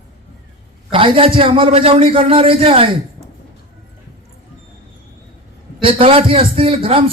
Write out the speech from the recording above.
कायद्याची अंमलबजावणी करणारे जे आहेत ते तलाठी असतील, ग्राम.